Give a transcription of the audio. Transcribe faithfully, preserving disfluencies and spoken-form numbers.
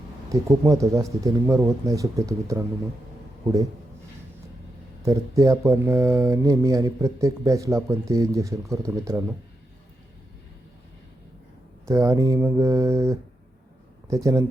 ते खूप महत्त्वाचं असते, त्यांनी मर होत नाही शक्यतो मित्रांनो मग पुढे. तर ते आपण नेहमी आणि प्रत्येक बॅचला आपण ते इंजेक्शन करतो मित्रांनो. तर आणि मग त्याच्यानंतर.